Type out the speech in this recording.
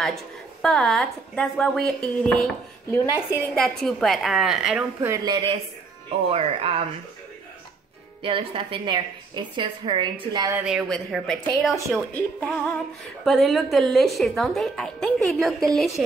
But that's what we're eating. Luna's eating that too, but I don't put lettuce or the other stuff in there. It's just her enchilada there with her potato. She'll eat that. But they look delicious, don't they? I think they look delicious.